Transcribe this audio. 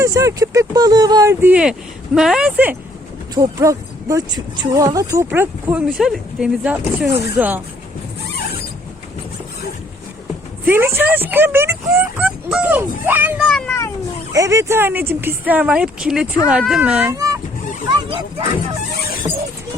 Arkadaşlar köpek balığı var diye. Meğerse toprakla çuvala toprak koymuşlar, denize atmışlar havuza. Seni şaşkın, beni korkuttun. Sen bana anne. Evet anneciğim, pisler var, hep kirletiyorlar değil mi?